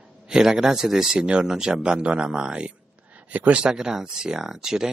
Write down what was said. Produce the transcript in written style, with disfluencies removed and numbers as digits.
E la grazia del Signore non ci abbandona mai. E questa grazia ci rende